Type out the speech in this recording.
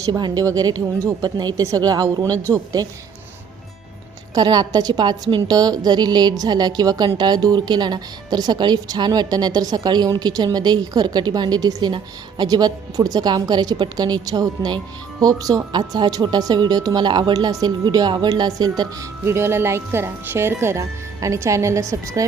अशी भांडी वगैरे ठेवून झोपत नाही, ते सगळं आवरूनच झोपते. कारण आत्ताची 5 मिनटं जरी लेट झाला किंवा कंटाळा दूर केला ना, तर सकाळी छान वाटतं. नाही तर सकाळी येऊन किचनमध्ये ही खरकटी भांडी दिसली ना, अजिबात पुढचं काम करायची पटकन इच्छा होत नाही. होप सो आजचा हा छोटासा व्हिडिओ तुम्हाला आवडला असेल. व्हिडिओ आवडला असेल तर व्हिडिओला लाईक करा, शेअर करा आणि चॅनलला सबस्क्राईब.